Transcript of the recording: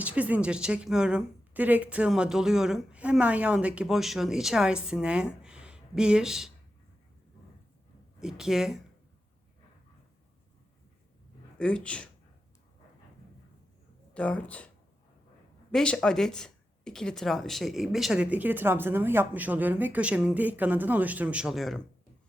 Hiçbir zincir çekmiyorum. Direkt tığıma doluyorum. Hemen yandaki boşluğun içerisine 1, 2, 3, 4, 5 adet ikili 5 adet ikili trabzanımı yapmış oluyorum ve köşemin de ilk kanadını oluşturmuş oluyorum.